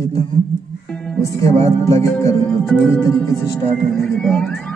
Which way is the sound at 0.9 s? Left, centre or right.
Centre.